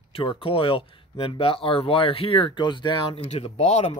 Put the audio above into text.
to our coil. And then our wire here goes down into the bottom